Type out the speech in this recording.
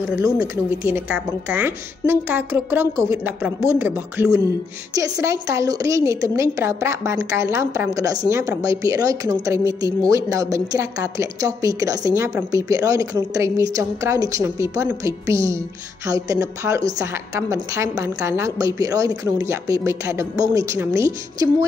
រលូននៅក្នុងវិធានការបង្ការនិងការគ្រប់គ្រង COVID-19 របស់ខ្លួន។ ជាក់ស្ដែងការលក់រាយនៃទំនិញប្រើប្រាស់បានកើនឡើង 5.8% ក្នុងត្រីមាសទី1 ដោយបញ្ច្រាសការធ្លាក់ចុះ 2.7% នៅក្នុងត្រីមាសចុងក្រោយនៃឆ្នាំ2022 ហើយទិន្នផលឧស្សាហកម្មបន្ថែមបានកើនឡើង 3% នៅក្នុងរយៈពេល3ខែដំបូងនៃឆ្នាំនេះជាមួយ។